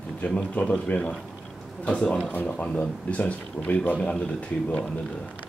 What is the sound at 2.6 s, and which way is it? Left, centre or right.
Speech, left.